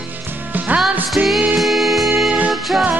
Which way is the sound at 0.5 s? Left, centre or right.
Right.